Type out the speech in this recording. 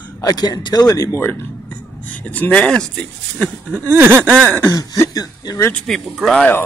I can't tell anymore. It's nasty. Rich people cry all.